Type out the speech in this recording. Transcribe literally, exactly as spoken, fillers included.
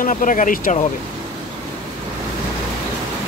আপনারা গাড়ি স্টার্ট হবে।